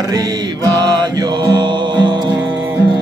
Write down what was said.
Arriba yo.